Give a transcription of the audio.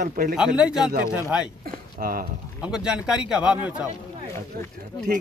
पहले हम नहीं जानते थे भाई, हमको जानकारी के अभाव में था। अच्छा, ठीक।